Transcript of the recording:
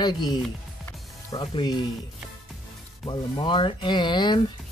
Reggie, Broccoli, Malamar, and